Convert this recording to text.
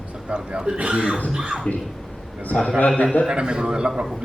ಸರ್ಕಾರದ ಯಾವುದು? ಇಲ್ಲ, ಸರ್ಕಾರದಿಂದ. ಅಕಾಡೆಮಿಗಳು ಎಲ್ಲ.